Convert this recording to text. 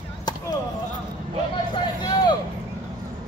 What am I trying to do?